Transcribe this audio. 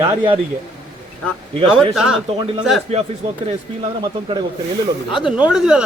ಯಾರ್ಯಾರಿಗೆ ಈಗ ಅವತ್ತಾ? ಸ್ಟೇಷನ್ ತಗೊಂಡಿಲ್ಲ ಅಂದ್ರೆ SP ಆಫೀಸ್ಗೆ ಹೋಗ್ತಾರೆ, SP ಇಲ್ಲ ಅಂದ್ರೆ ಮತ್ತೊಂದ್ ಕಡೆಗೆ ಹೋಗ್ತಾರೆ. ಎಲ್ಲೆಲ್ಲಿ ಹೋಗಿದ್ರು? ಅದು ನೋಡಿದ್ವಲ್ಲ.